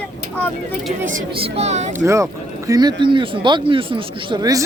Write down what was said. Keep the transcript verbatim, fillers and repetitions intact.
Abimde kümesimiz var. Yok. Kıymet bilmiyorsun. Bakmıyorsunuz kuşlara. Rezil.